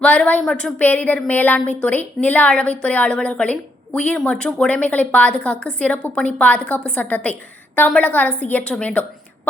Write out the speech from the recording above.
வருவாய் மற்றும் பேரிடர் மேலாண்மை துறை, நில அளவைத்துறை அலுவலர்களின் உயிர் மற்றும் உடைமைகளை பாதுகாக்க சிறப்பு பணி பாதுகாப்பு சட்டத்தை தமிழக அரசு இயற்ற வேண்டும்.